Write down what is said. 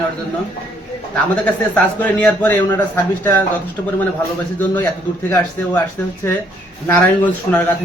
নেওয়ার জন্য। তা আমাদের কাছ থেকে চার্জ করে নেওয়ার পরে ওনারা সার্ভিসটা যথেষ্ট পরিমাণে ভালোবাসার জন্য এত দূর থেকে আসছে। ও আসছে হচ্ছে নারায়ণগঞ্জ সোনারগাঁ।